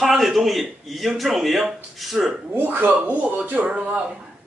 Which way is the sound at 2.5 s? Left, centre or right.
Right.